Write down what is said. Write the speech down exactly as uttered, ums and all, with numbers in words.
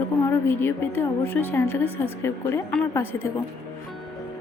এরকম আরও ভিডিও পেতে অবশ্যই চ্যানেলটাকে সাবস্ক্রাইব করে আমার পাশে থেকো।